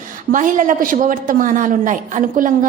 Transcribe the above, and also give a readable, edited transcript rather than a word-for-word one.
మహిళలకు శుభవర్తమానాలున్నాయి. అనుకూలంగా.